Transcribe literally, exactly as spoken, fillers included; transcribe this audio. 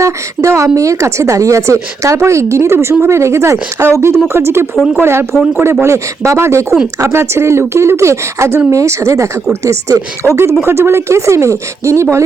দেওয়া মেয়ের কাছে দাঁড়িয়ে আছে। তারপরে গিনি তো ভীষণভাবে রেগে যায় আর অগ্নিত মুখার্জিকে ফোন করে আর ফোন করে বলে, বাবা দেখুন, আপনার ছেলে লুকিয়ে লুকিয়ে একজন মেয়ের সাথে দেখা করতে এসছে। অগ্নিত মুখার্জি বলে, কে সে মেয়ে? গিনি বলে।